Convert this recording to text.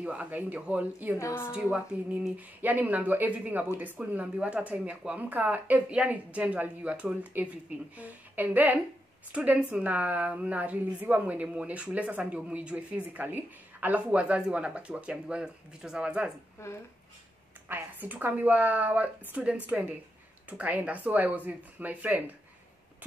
Aga hii ndio hall, hiyo ndio sijui wapi nini. Yani mnaambiwa everything about the school, mnaambiwa hata time ya kuamka, yani generally you are told everything. And then students mnareleasiwa mwende muone shule sasa ndio muijue physically, alafu wazazi wanabaki wakiambiwa vitu za wazazi. Aya, si tukaambiwa students twende, tukaenda. So I was with my friend.